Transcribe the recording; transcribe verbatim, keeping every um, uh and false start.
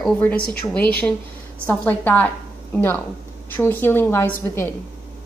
over the situation, stuff like that. No. True healing lies within.